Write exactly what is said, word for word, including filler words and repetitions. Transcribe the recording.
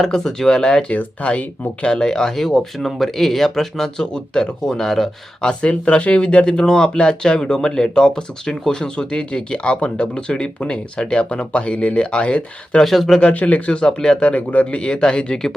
सचिवालयाचे स्थायी मुख्यालय आहे. Option number A या प्रश्नाचं उत्तर होणार असेल. तर असे विद्यार्थी मित्रांनो, आपल्या आजच्या व्हिडिओमधले top sixteen questions होते, जे की आपण W C D पुणेसाठी आपण पाहिलेले आहेत. तर अशाच प्रकारचे लेक्चर्स आपले आता रेग्युलरली येत आहेत, जे की.